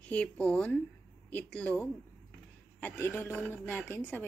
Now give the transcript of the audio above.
Hipon, itlog, at ilulunod natin sabay.